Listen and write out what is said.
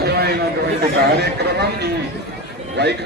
ముఖ్యమైనటువంటి కార్యక్రమం ఈ.